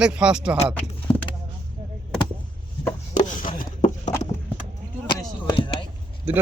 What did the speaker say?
অনেক ফাস্ট হাত। একটু বেশি হয়ে যায়। দুটো।